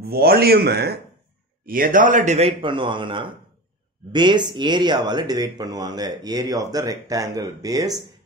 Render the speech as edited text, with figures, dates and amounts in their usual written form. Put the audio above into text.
வால்யூமை எதால டிவைட் பண்ணுவாங்கன்னா பேஸ் ஏரியாவால டிவைட் பண்ணுவாங்க. Area of the rectangle, base.